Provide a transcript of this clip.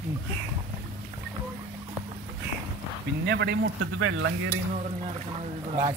പിന്നെ എവിടെ മുട്ടത്ത് വെള്ളം കയറി എന്ന് പറഞ്ഞ.